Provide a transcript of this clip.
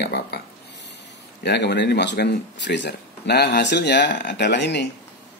Nggak apa-apa. Ya, kemudian ini dimasukkan freezer. Nah, hasilnya adalah ini.